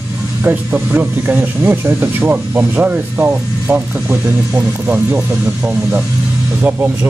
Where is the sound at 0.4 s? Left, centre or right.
Right.